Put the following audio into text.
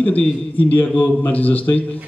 अलिकति इन्डियाको मान्छे जस्तै।